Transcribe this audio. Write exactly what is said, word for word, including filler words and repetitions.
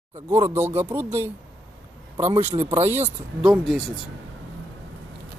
Город Долгопрудный, Промышленный проезд, дом десять.